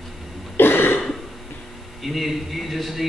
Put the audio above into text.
You just need.